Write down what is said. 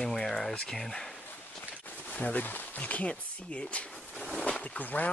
Same way our eyes can. Now you can't see it. The ground.